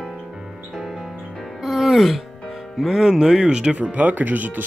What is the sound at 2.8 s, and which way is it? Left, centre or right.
Speech, centre.